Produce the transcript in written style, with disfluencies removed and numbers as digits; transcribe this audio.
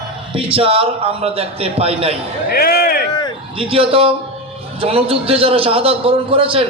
বিচার আমরা দেখতে পাই নাই। দ্বিতীয়ত, জনযুদ্ধে যারা শাহাদাত বরণ করেছেন।